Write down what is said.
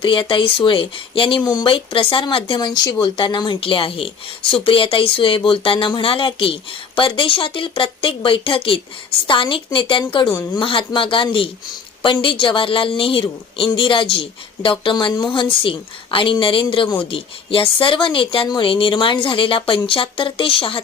सुप्रियाताई सुळे यांनी मुंबईत प्रसारमाध्यमांशी बोलताना म्हटले आहे. सुप्रियाताई सुळे बोलताना म्हणाल्या की, परदेशातील प्रत्येक बैठकीत स्थानिक नेत्यांकडून महात्मा गांधी, पंडित जवाहरलाल नेहरू, इंदिराजी, डॉक्टर मनमोहन सिंग आणि नरेंद्र मोदी या सर्व नेत्यांमुळे निर्माण झालेला 75 ते 76.